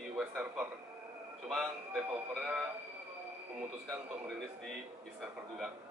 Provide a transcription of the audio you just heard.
West server. Cuman developernya memutuskan untuk merilis di East server juga.